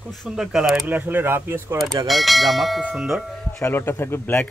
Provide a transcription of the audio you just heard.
খুব সুন্দর কালার, এগুলো আসলে রাফ ইউজ করার জায়গা জামা, খুব সুন্দর। সালোয়ারটা থাকবে ব্ল্যাক।